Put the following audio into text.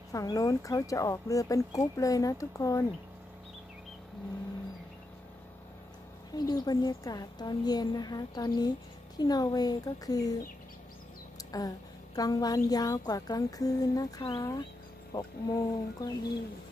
ฝั่งโน้นเขาจะออกเรือเป็นกรุ๊ปเลยนะทุกคน ให้ดูบรรยากาศตอนเย็นนะคะ ตอนนี้ที่นอร์เวย์ก็คือ กลางวันยาวกว่ากลางคืนนะคะ6 โมงก็นี่